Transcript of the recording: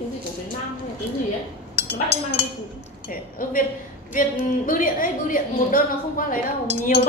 Cái gì của Việt Nam hay là cái gì ấy, nó bắt em mang đi. Thế, ở Việt Việt bưu điện ấy, bưu điện một đơn nó không qua lấy đâu, nhiều.